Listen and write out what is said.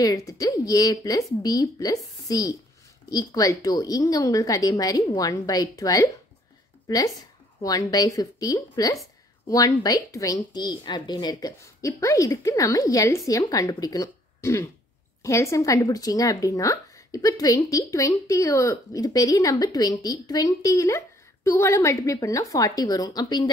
எடுத்துட்டு A plus B plus C equal to இங்கே உங்களுக்கு அதே மாதிரி 1 by 12 plus 1 by 15 plus 1 by 20 அப்படின்னு இருக்குது. இப்போ இதுக்கு நம்ம எல்சிஎம் கண்டுபிடிக்கணும். எல்சிஎம் கண்டுபிடிச்சிங்க அப்படின்னா இப்போ 20 20 இது பெரிய நம்பர் 20, 20யில் 2வால் மல்டிப்ளை பண்ணால் 40 வரும். அப்போ இந்த